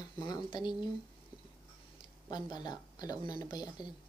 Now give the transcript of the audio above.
Mga unta ninyo. Kuan bala alauna na ba?